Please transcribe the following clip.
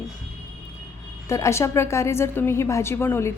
तर अशा प्रकारे जर तुम्ही ही भाजी बनवली.